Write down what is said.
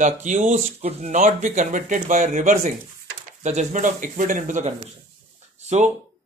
The accused could not be convicted by reversing the judgment of acquittal into the conviction. So,